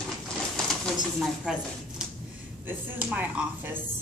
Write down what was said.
Which is my present. This is my office.